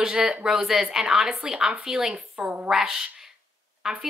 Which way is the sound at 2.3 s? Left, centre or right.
Right.